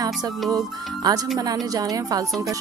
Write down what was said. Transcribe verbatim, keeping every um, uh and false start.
आप सब लोग। आज हम बनाने जा रहे हैं फालसों का।